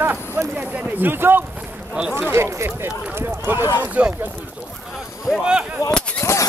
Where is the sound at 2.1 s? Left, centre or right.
Right.